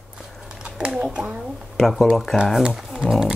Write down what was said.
Legal. Pra colocar no.